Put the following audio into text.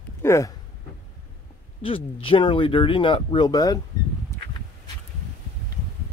Yeah, just generally dirty, not real bad.